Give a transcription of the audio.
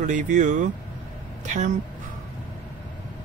Review temp.